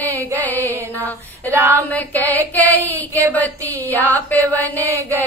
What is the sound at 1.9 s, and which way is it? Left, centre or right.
Child singing, left.